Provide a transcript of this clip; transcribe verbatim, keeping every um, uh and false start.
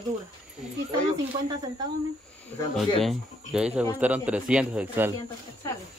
Aquí están los cincuenta centavos, men. Ok, que ahí se ajustaron trescientos quetzales. trescientos quetzales.